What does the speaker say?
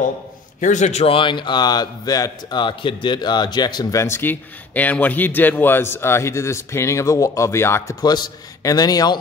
Here's a drawing that kid did, Jackson Venzke, and what he did was he did this painting of the octopus, and then he